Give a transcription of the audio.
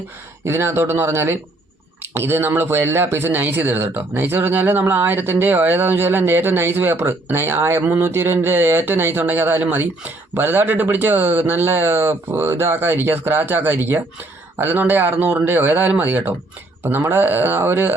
ഇതിനകത്തോട്ടെന്ന് പറഞ്ഞാൽ ഇത് നമ്മൾ എല്ലാ പീസും നൈസ് ചെയ്തെടുത്തു കേട്ടോ. നൈസ് പറഞ്ഞാൽ നമ്മൾ 1000-ന്റെയോ ഏതാണെന്ന് വെച്ചാൽ ഏറ്റവും നൈസ് പേപ്പർ 320-ന്റെ ഏറ്റവും നൈസ് ഉണ്ടെങ്കിൽ അതായാലും മതി. വലുതായിട്ടിട്ട് പിടിച്ച് നല്ല ഇതാക്കാതിരിക്കുക, സ്ക്രാച്ച് ആക്കാതിരിക്കുക. അല്ലെന്നുണ്ടെങ്കിൽ 600-ന്റെയോ ഏതായാലും മതി കേട്ടോ. അപ്പം നമ്മുടെ ഒരു